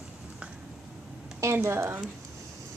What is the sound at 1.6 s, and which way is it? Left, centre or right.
Speech, right.